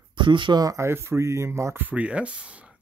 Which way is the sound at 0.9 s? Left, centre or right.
Right.